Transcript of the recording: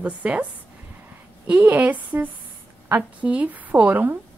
Vocês. E esses aqui foram.